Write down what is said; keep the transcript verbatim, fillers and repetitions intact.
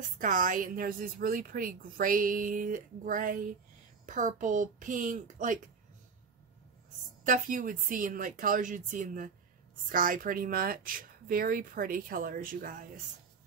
Sky, and there's these really pretty gray, gray, purple, pink, like stuff you would see in like colors you'd see in the sky pretty much. Very pretty colors, you guys.